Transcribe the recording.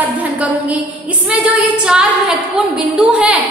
अध्ययन करूंगी। इसमें जो ये चार महत्वपूर्ण बिंदु हैं।